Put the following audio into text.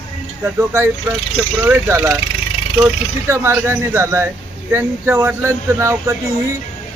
का जो काही पक्ष प्रवेश झाला तो चुकीच्या मार्गाने झाला आहे. त्यांच्या वडिलांचं नाव कधीही.